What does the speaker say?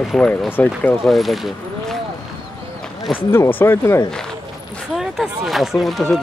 怖いやろ。一回襲われたけど。でも襲われてないよ。襲われたっすよ。遊ぼうとして。